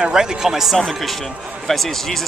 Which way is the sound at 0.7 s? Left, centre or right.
Centre.